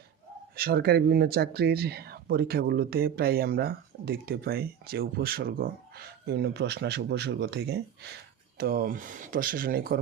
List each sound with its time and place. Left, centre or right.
0.5 s speech: right